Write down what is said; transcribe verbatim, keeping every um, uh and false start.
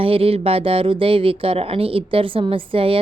बाहेरील बाधा, हृदयविकार आणि इतर समस्या या.